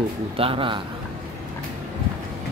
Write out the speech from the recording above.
Utara.